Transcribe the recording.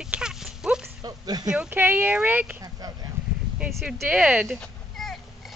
The cat. Whoops. Oh. You okay, Eric? I fell down. Yes, you did.